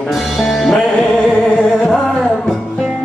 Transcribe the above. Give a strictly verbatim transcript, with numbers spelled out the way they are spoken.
Man, I'm